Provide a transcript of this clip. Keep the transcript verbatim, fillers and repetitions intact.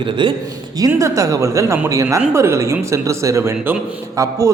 இந்த தகவல்கள் நம்முடைய நண்பர்களையும் சென்று சேர வேண்டும். அப்போது.